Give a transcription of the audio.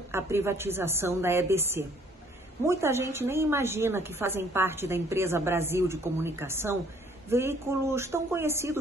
A privatização da EBC. Muita gente nem imagina que fazem parte da empresa Brasil de Comunicação veículos tão conhecidos.